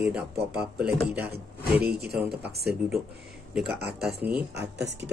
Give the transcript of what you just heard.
Nak buat apa-apa lagi dah. Jadi kita orang terpaksa duduk dekat atas ni. Atas kita.